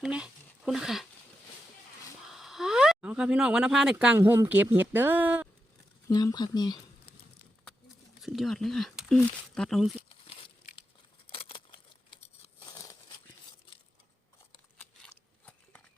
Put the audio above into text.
นี่คุณนะคะ เอาค่ะพี่น้องวรรณภาในกังโฮมเก็บเห็ดเด้อ งามคักเนี่ย สุดยอดเลยค่ะ ตัดเอาสิ